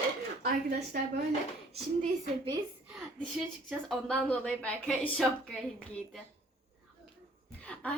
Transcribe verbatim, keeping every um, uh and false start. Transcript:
Arkadaşlar böyle. Şimdi ise biz dışarı çıkacağız. Ondan dolayı Berkay şapkayı giydi.